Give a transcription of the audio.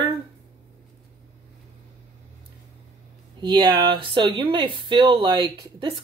Yeah, so you may feel like this